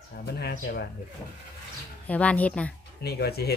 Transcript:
3,500 แถวบ้านเฮ็ด. แถวบ้านเฮ็ดนะ. อันนี้ก็ว่าสิเฮ็ด.